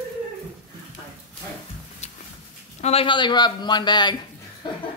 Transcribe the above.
I like how they grab one bag.